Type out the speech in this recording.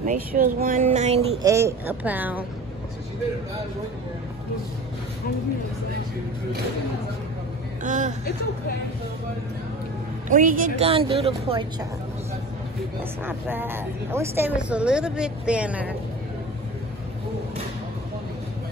Make sure it's $1.98 a pound. It's okay. When you get done, do the pork chops. That's not bad. I wish they was a little bit thinner.